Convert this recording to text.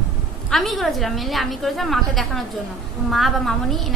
আমি করেছিলাম, মেনলি আমি করেছিলাম মাকে দেখানোর জন্য। মা বা মামনি।